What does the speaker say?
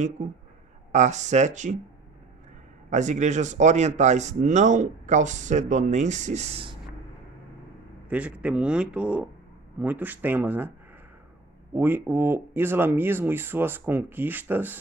5 a 7. As igrejas orientais não calcedonenses. Veja que tem muitos temas, né? O islamismo e suas conquistas.